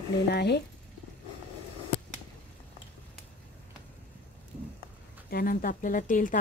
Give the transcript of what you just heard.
टाकलेला आहे. त्यानंतर आपल्याला तेल.